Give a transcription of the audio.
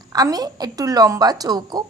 আমি একটু লম্বা চৌকো।